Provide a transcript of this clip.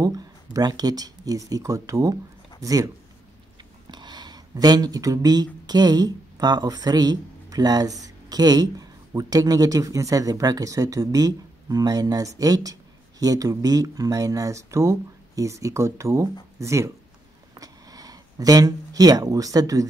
Bracket is equal to 0. Then it will be k power of 3 plus k, we take negative inside the bracket, so it will be minus 8, here it will be minus 2 is equal to 0. Then here we'll start with